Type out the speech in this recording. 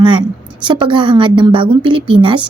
Sa paghahangad ng bagong Pilipinas,